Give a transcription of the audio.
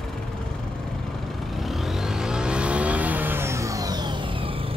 (no speech)